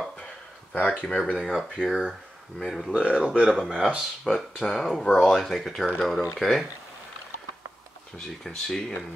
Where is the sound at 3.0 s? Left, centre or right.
Centre.